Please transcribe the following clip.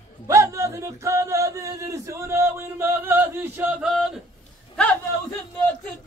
Wala tneqqan ad idrsuna win ma ɣad icafan. Hada wtella.